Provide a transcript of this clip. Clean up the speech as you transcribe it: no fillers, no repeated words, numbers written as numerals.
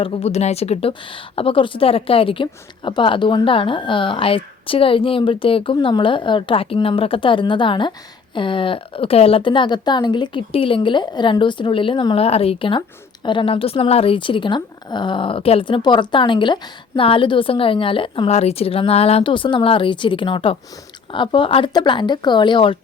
ബുധനാഴ്ച കിട്ടും. അപ്പോൾ കുറച്ച് തിരക്കായിരിക്കും. അപ്പോൾ അതുകൊണ്ടാണ് അയച്ച് കഴിഞ്ഞ് കഴിയുമ്പോഴത്തേക്കും നമ്മൾ ട്രാക്കിംഗ് നമ്പറൊക്കെ തരുന്നതാണ്. കേരളത്തിന്റെ അകത്താണെങ്കിൽ കിട്ടിയില്ലെങ്കിൽ 2 ദിവസത്തിനുള്ളിൽ നമ്മൾ അറിയിക്കണം. രണ്ടാമത്തെ ദിവസം നമ്മൾ അറിയിച്ചിരിക്കണം. കേരളത്തിന് പുറത്താണെങ്കിൽ 4 ദിവസം കഴിഞ്ഞാൽ നമ്മൾ അറിയിച്ചിരിക്കണം. നാലാമത്തെ ദിവസം നമ്മൾ അറിയിച്ചിരിക്കണം കേട്ടോ. അപ്പോൾ അടുത്ത പ്ലാന്റ് കേളി.